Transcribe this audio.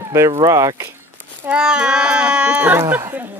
They rock.